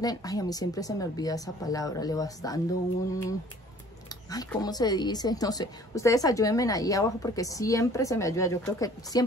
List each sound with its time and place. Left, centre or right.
0.0 s a woman's voice: centre